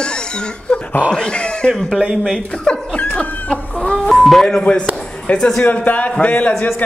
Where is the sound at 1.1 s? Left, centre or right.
Centre.